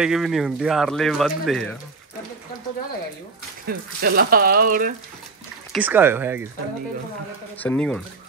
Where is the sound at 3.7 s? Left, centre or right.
Right.